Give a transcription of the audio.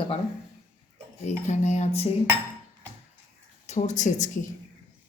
পারো। এইখানে আছে থোর ছেচকি।